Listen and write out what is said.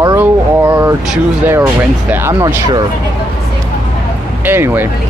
Or Tuesday or Wednesday. I'm not sure. Anyway,